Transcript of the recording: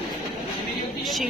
She